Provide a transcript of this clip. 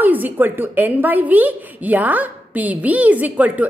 Is equal to N by V या PV is equal to